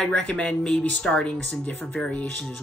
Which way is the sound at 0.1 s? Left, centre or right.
Left.